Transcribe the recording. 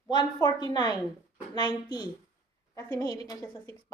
149.90. Kasi mahilig na siya sa six.